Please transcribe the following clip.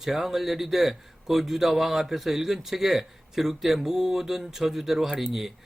재앙을 내리되 곧 유다 왕 앞에서 읽은 책에 기록된 모든 저주대로 하리니.